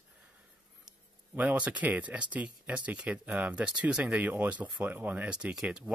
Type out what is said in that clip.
When I was a kid, SD kit, there's two things that you always look for on an SD kit.